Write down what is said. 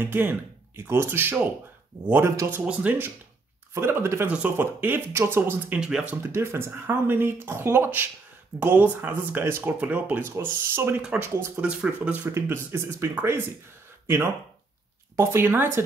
Again, it goes to show, what if Jota wasn't injured? Forget about the defense and so forth. If Jota wasn't injured, we have something different. How many clutch goals has this guy scored for Liverpool? He's scored so many clutch goals for this freaking. It's been crazy, you know. But for United,